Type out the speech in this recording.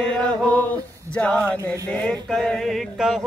रहो, जान लेकर कहो।